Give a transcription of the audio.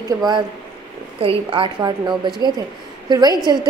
के बाद करीब 8-9 बज गए थे। फिर वहीं चलते।